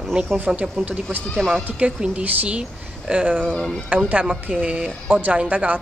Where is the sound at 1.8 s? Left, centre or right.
Right.